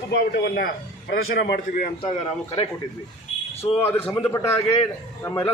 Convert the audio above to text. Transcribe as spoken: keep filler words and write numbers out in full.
ಬಾವುಟವನ್ನು ಪ್ರದರ್ಶನ ಮಾಡ್ತೀವಿ ಅಂತ ನಾವು ಕರೆ ಕೊಟ್ಟಿದ್ವಿ. ಸೊ ಅದಕ್ಕೆ ಸಂಬಂಧಪಟ್ಟ ಹಾಗೆ ನಮ್ಮೆಲ್ಲ.